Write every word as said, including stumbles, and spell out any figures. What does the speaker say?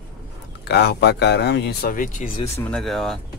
Carro pra caramba, a gente só vê Tiziu em cima da gaiola.